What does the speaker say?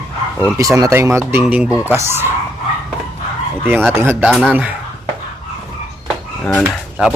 Umpisa na tayong magdingding bukas. Ito yung ating hagdanan. Yan. Tapos